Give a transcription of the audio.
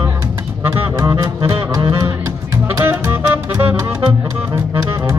(no speech)